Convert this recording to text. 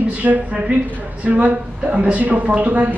Mr. Frederick Silva, the Ambassador of Portugal.